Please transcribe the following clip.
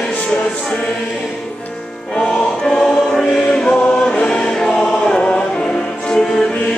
Should sing, all glory, Lord, and honor to thee.